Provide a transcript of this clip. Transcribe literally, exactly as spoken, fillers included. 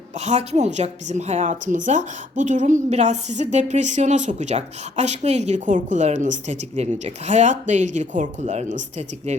Hakim olacak bizim hayatımıza. Bu durum biraz sizi depresyona sokacak. Aşkla ilgili korkularınız tetiklenecek. Hayatla ilgili korkularınız tetiklenecek.